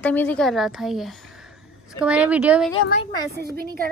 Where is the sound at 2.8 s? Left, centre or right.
Left.